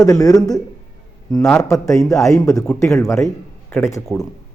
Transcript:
30லிருந்து 45, 50 குட்டிகள் வரை கிடைக்கக்கூடும்.